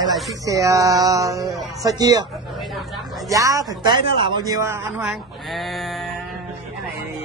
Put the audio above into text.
Đây là chiếc xe Satria. Giá thực tế nó là bao nhiêu anh Hoang? Cái này.